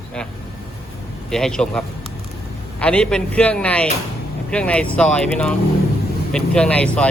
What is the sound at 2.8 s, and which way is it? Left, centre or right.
Speech, centre.